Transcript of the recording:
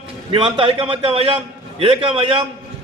మేమంతా ఐకమత్యం అయ్యాం, ఏకమయ్యాం.